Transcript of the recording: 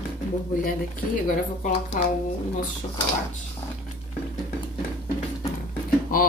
Borbulhada aqui, agora eu vou colocar o nosso chocolate. Ó,